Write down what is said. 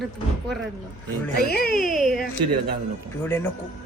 पोरांनो. ए, अये. चिडीला घालू नको. पिवडे नको.